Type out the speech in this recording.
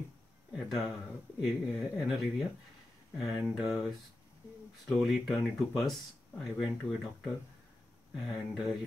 at the anal area and slowly turned into pus. I went to a doctor and he